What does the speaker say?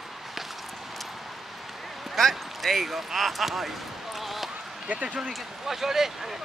Cut. There you go. Get there, Johnny. Get there. Come on, Jordan.